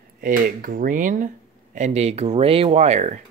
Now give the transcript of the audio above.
A green and a gray wire.